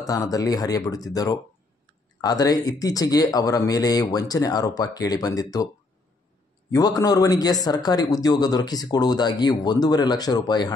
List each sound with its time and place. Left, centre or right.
0.0 s speech: centre
6.7 s speech: centre